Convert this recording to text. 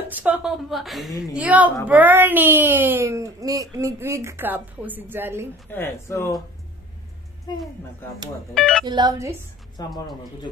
Choma. Ni nini You're hapa? Burning. Ni wig cap, usijali. So nakaa poa though. You love this? Sasa mbona umekuja?